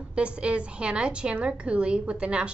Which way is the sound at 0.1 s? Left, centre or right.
Right.